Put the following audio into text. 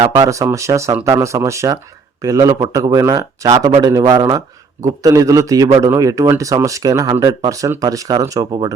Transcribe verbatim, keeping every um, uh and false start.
వ్యాపార సమస్య, సంతాన సమస్య, పిల్లలు పుట్టకపోయినా చేతబడి నివారణ, గుప్త నిధులు తీయబడును. ఎటువంటి సమస్యకైనా హండ్రెడ్ పర్సెంట్ పరిష్కారం చూపబడును.